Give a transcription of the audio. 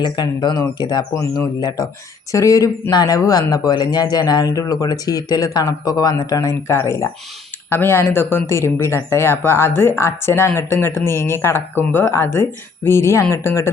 ഉണ്ടോ നോക്കിയത്. അപ്പോൾ ഒന്നുമില്ല കേട്ടോ. ചെറിയൊരു നനവ് വന്ന പോലെ. ഞാൻ ജനാലിന്റെ ഉള്ളിൽ കൂടെ ചീറ്റൽ തണുപ്പൊക്കെ വന്നിട്ടാണോ എനിക്കറിയില്ല. അപ്പോൾ ഞാനിതൊക്കെ ഒന്ന് തിരുമ്പിടട്ടെ. അപ്പോൾ അത് അച്ഛൻ അങ്ങോട്ടും ഇങ്ങോട്ടും നീങ്ങി കടക്കുമ്പോൾ അത് വിരി അങ്ങോട്ടും ഇങ്ങോട്ടും.